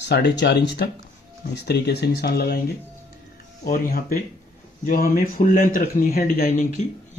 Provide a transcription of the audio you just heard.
4.5 inch तक इस तरीके से निशान लगाएंगे। और यहाँ पे जो हमें फुल लेंथ रखनी है डिजाइनिंग की,